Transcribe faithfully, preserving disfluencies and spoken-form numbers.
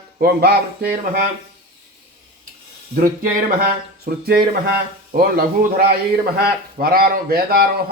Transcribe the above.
ఓం భావృత్యై నమః, ధృత్యై నమః, శృత్యై నమః, ఓం లఘూధరాయై నమః, వరారో వేదారోహ.